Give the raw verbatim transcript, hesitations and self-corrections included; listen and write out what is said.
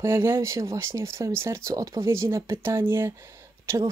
Pojawiają się właśnie w Twoim sercu odpowiedzi na pytanie, czego